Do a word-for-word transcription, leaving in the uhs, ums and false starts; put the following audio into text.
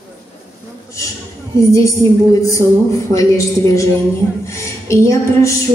Здесь не будет слов, а лишь движение. И я прошу.